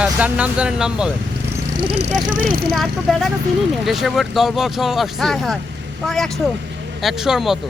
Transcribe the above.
যার নাম জানেন নাম বলেন। আমি খালি কেশবেরই চিনি, আর তো বেড়াকে চিনি না। কেশবের দলবল সহ আসছে। হ্যাঁ হ্যাঁ, 100। 100-র মতো।